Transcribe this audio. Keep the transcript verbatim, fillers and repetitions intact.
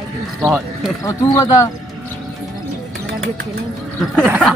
बहुत। और तू बता। मेरा भी अच्छे नहीं।